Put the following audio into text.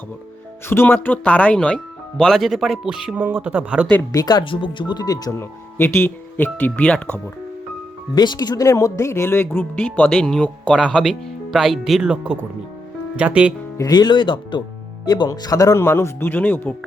খবর। শুধুমাত্র তারাই নয়, বলা যেতে পারে পশ্চিমবঙ্গ তথা ভারতের বেকার যুবক যুবতীদের জন্য এটি একটি বিরাট খবর। বেশ কিছুদিনের মধ্যেই railway group D পদে নিয়োগ করা হবে প্রায় 1.5 লক্ষ কর্মী, যাতে রেলওয়ে দপ্তর এবং সাধারণ মানুষ দুজনেই।